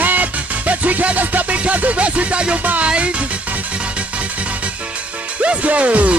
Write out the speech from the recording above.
Head, but you cannot stop because it's rushing down your mind. Let's go.